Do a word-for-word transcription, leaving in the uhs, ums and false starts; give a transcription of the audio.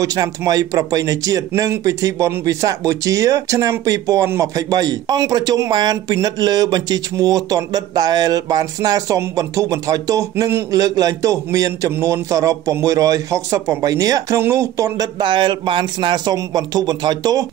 ឆ្នាំថ្មីប្រពៃណីជាតិ និងពិធីបុណ្យវិសាខបូជាឆ្នាំពីរពាន់ម្ភៃបី។ អង្គប្រជុំបានពិនិត្យលើបញ្ជីឈ្មោះទណ្ឌិតដែលបានស្នើសុំបន្ធូរបន្ថយទោស និងលើកលែងទោស មានចំនួនសរុបប្រាំមួយរយហុកសិបប្រាំបីនាក់ ក្នុងនោះទណ្ឌិតដែលបានស្នើសុំបន្ធូរបន្ថយទោស